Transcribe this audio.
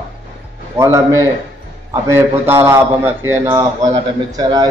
ඔයාලා මේ අපේ පුතාලා මම කියනවා ඔයාලට මෙච්චරයි.